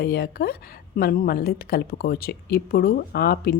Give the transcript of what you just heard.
అయ్యాక మనం మళ్ళీ కలుపుకోవచ్చు. ఇప్పుడు ఆ పిండి.